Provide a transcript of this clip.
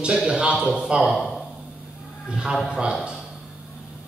Check the heart of Pharaoh. He had pride.